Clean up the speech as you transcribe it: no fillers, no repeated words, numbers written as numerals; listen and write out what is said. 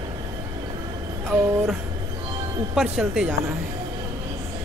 और ऊपर चलते जाना है।